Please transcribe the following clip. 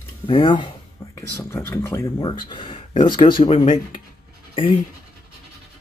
Now, I guess sometimes complaining works. Now let's go see if we can make any.